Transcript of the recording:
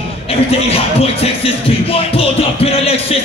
Everyday hot boy Texas Pete. Pulled up in a Lexus.